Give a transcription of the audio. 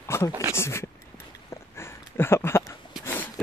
아, 기집애.